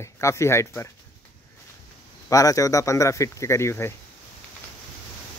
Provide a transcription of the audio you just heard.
काफ़ी हाइट पर, 12, 14, 15 फीट के करीब है।